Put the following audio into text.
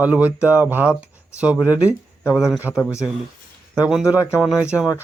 আলু ভর্তা, ভাত সব রেডি। তারপরে আমি খাতা বসে গেলি। তো বন্ধুরা, কেমন হয়েছে আমার?